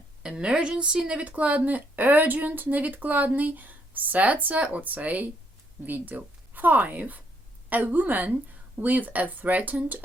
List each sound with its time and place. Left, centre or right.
0.2 s a woman's voice: centre